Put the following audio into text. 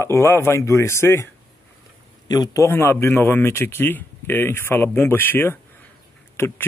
Lá vai endurecer. Eu torno a abrir novamente aqui, que a gente fala bomba cheia.